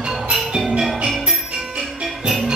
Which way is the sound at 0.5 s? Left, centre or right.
Centre.